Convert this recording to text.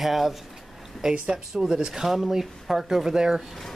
Have a step stool that is commonly parked over there.